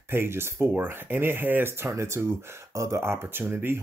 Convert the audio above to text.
Pages 4, and it has turned into other opportunity.